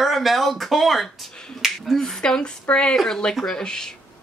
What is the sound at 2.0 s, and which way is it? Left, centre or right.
Speech, centre.